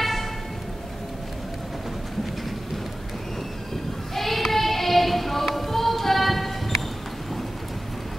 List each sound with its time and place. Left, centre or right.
0.0 s vehicle: centre
4.1 s child singing: centre